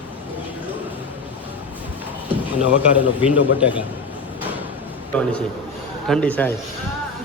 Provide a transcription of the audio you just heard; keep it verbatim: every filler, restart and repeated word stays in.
અને વઘારેલો ભીંડો બટાકા છે, ઠંડી સાય.